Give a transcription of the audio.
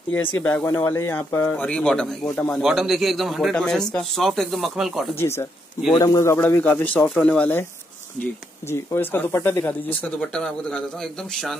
ये इसके बैग होने वाले हैं यहाँ पर। और ये बॉटम है। बॉटम देखिए एकदम 100% सॉफ्ट, एकदम मखमल कॉटन। जी सर, बॉटम का कपड़ा भी काफी सॉफ्ट होने वाला है। जी जी। और इसका दुपट्टा दिखा दीजिए। इसका दुपट्टा मैं आपको दिखा देता हूँ, एकदम शानदार।